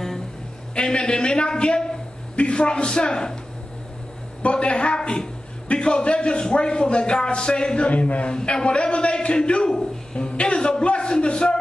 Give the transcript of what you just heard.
Amen. They may not be front and center, but they're happy because they're just grateful that God saved them. Amen. And whatever they can do, it is a blessing to serve.